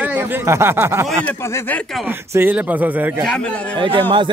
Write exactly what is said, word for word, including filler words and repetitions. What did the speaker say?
No, y le pasé cerca, va. Sí, le pasó cerca. Ya me la El que más